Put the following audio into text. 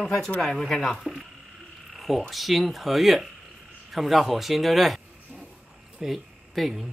拍出来有没有看到？火星合月，看不到火星，对不对？被云。